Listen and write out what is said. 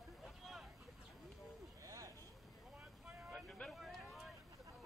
Back to the middle.